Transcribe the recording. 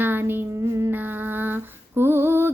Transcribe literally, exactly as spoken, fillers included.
ನಿನ್ನ. ಕೂಗಿ.